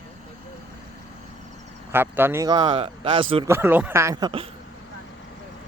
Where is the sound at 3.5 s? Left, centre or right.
Centre.